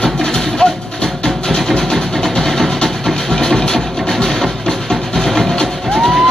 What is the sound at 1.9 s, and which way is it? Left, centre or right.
Music, centre.